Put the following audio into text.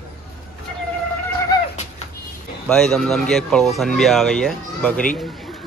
भाई जमजम की एक पड़ोसन भी आ गई है बकरी।